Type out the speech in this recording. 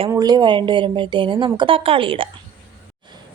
ഉള്ളി വഴണ്ട് വരുമ്പോഴത്തേനും നമുക്ക് തക്കാളി ഇടാം.